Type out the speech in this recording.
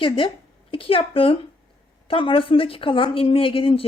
Şekilde iki yaprağın tam arasındaki kalan ilmeğe gelince.